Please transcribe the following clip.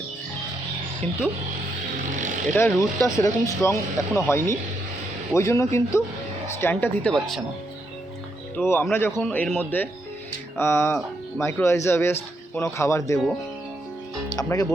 কিন্তু এটার রুটটা সেরকম স্ট্রং এখনও হয়নি, ওই জন্য কিন্তু স্ট্যান্ডটা দিতে পারছে না। তো আমরা যখন এর মধ্যে মাইক্রোরাইজা বেসড কোনো খাবার দেব, আপনাকে।